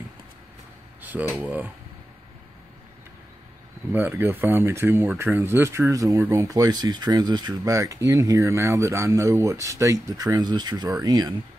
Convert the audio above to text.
So I'm about to go find me two more transistors, and we're going to place these transistors back in here now that I know what state the transistors are in.